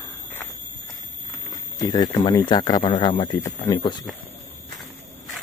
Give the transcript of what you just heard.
Kita ditemani Cakra Panorama di depan nih bosku.